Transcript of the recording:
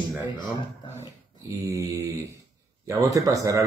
¿no? Exactamente. Y a vos te pasará.